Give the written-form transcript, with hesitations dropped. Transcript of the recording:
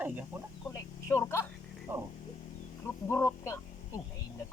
Ay, gapon na. Kuli, sure ka? Oh. Gurot-gurot ka. Hindi.